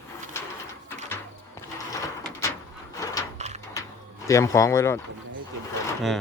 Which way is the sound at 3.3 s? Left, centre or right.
Right.